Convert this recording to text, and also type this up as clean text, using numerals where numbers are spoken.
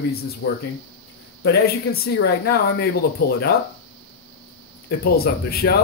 Is working. But as you can see right now, I'm able to pull it up. It pulls up the show.